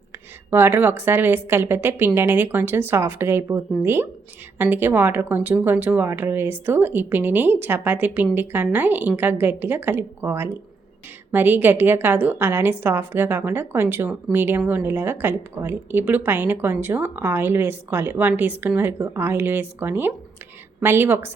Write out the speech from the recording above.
Water ఒకసారి వేసి కలిపితే పిండి అనేది కొంచెం సాఫ్ట్గా అయిపోతుంది. అందుకే వాటర్ కొంచెం కొంచెం వాటర్ వేస్తూ ఈ పిండిని చపాతీ పిండి కన్నా ఇంకా గట్టిగా కలుపుకోవాలి. మరీ గట్టిగా కాదు, అలానే సాఫ్ట్గా కాకుండా కొంచెం మీడియంగా ఉండేలాగా కలుపుకోవాలి. ఇప్పుడు పైన కొంచెం ఆయిల్ వేసుకోవాలి. 1 టీ స్పూన్ వరకు ఆయిల్ వేసుకొని మళ్ళీ ఒకసారి.